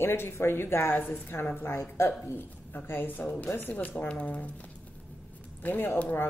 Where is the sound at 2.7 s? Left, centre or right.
Left.